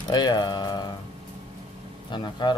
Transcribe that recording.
เอ้ย ธนาคาร.